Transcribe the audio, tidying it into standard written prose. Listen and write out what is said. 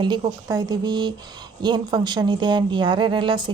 ಎಲ್ಲಿಗೆ ಹೋಗ್ತಾ ಇದ್ದೀವಿ, ಏನು ಫಂಕ್ಷನ್ ಇದೆ ಆ್ಯಂಡ್ ಯಾರ್ಯಾರೆಲ್ಲ.